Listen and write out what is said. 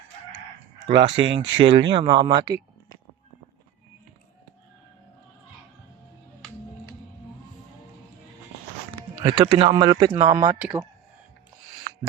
Klaseng shell niya, mga kamatik. Ito pinakamalupit, mga kamatik, oh.